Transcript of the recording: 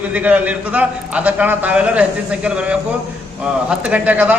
ಇರ್ತದ. ಆದ ಕಾರಣ ತಾವೆಲ್ಲರೂ ಹೆಚ್ಚಿನ ಸಂಖ್ಯೆಯಲ್ಲಿ ಬರಬೇಕು. 10 ಗಂಟೆಗದ.